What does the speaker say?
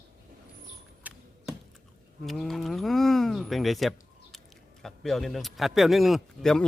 เป็นไงเสียบ ขาดเปรี้ยวนิดนึง ขาดเปรี้ยวนิดนึงเติม